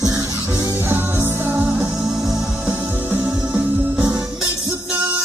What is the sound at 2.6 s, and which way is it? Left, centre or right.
Music, right.